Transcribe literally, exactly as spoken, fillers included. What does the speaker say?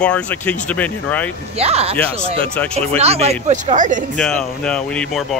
Bars at Kings Dominion, right? Yeah, actually. Yes, that's actually what you need. it's not Like Busch Gardens. No, no, we need more bars.